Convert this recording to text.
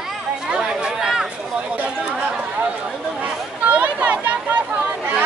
Tối.